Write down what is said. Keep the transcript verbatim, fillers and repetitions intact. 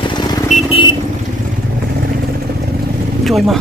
জয় মা।